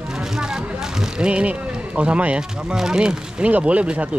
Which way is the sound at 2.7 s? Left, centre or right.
Centre.